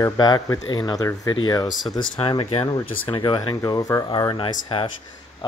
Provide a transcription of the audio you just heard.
We're back with another video. So this time again, we're just going to go ahead and go over our NiceHash